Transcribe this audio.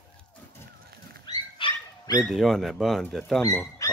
Vidi one bande tamo.